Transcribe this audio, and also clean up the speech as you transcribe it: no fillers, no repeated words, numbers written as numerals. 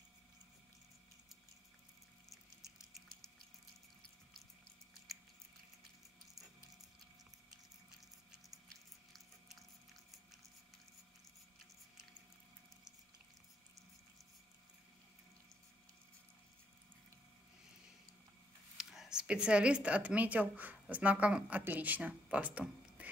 Специалист отметил знаком «Отлично» пасту.